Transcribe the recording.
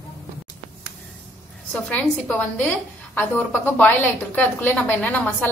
So friends, இப்போ வந்து அது ஒரு பக்கம் பாயில் ஆகிட்டு இருக்கு. அதுக்குள்ளே நம்ம என்னென்ன மசாலா